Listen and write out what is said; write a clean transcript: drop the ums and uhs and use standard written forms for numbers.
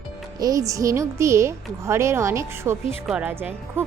এই ঝিনুক দিয়ে ঘরের অনেক শোপিস করা যায়, খুব।